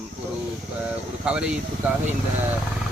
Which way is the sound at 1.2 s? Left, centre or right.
Centre.